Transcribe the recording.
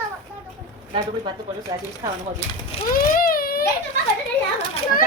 દાળ ઢોકળી ભાત તો પડ્યું છે, આજે જ ખાવાનું હોય.